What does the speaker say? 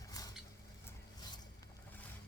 (no speech)